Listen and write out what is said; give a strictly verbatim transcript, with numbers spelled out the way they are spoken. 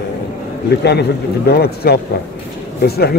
اللي كانوا في الدورات السابقة. بس إحنا.